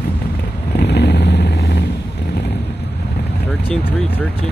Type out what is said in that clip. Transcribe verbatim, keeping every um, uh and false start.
thirteen three, thirteen.